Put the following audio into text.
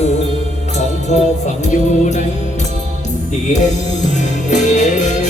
ของพ่อฝังอยู่ใน DNA.